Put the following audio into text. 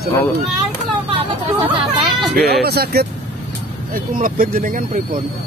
Oh. Nggih. Apa saged iku mlebet jenengan pripun?